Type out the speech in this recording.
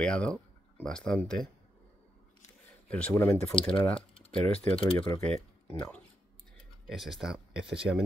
Bastante, pero seguramente funcionará, pero este otro yo creo que no. Ese está excesivamente.